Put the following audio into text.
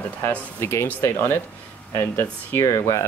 That has the game state on it, and that's here where I